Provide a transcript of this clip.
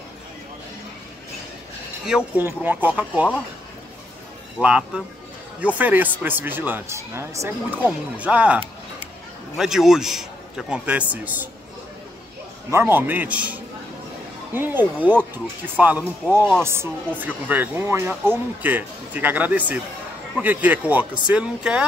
E eu compro uma Coca-Cola, lata, e ofereço para esse vigilante, né? Isso é muito comum, já não é de hoje que acontece isso. Normalmente, um ou outro que fala não posso, ou fica com vergonha, ou não quer, e fica agradecido. Por que que é Coca? Se ele não quer,